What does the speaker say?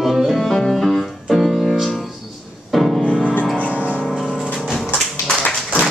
One day. Jesus.